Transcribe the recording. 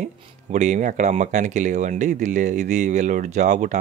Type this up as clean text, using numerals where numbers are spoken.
ఇప్పుడు ఏమీ అక్కడ అమ్మకానికి లేవండి. ఇది వీళ్ళు జాబు.